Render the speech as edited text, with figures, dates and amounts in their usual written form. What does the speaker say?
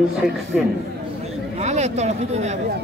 16.